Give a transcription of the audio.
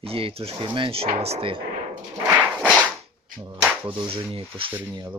Є і трошки менші ласти по довжині і по ширині, але